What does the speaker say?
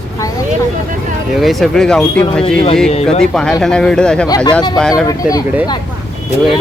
हे बघा, ही सगळी गावठी भाजी जी कधी पाहायला नाही भेटत अशा भाज्या आज पाहायला भेटतात इकडे. हे बघा.